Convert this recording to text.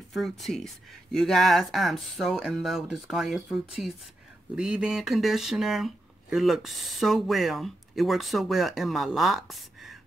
Fructis. You guys, I'm so in love with this Garnier Fructis leave-in conditioner. It looks so well. It works so well in my locks.